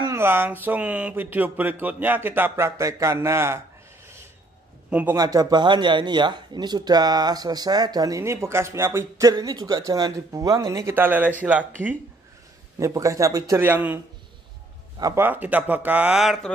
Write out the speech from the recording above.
Langsung video berikutnya kita praktekkan. Nah, mumpung ada bahan ya ini ya. Ini sudah selesai dan ini bekas punya pijer ini juga jangan dibuang. Ini kita lelesi lagi. Ini bekasnya pijer yang apa kita bakar terus.